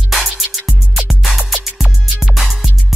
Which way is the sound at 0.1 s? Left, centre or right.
Centre.